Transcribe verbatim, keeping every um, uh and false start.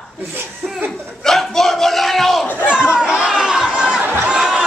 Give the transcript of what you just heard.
That's my banana!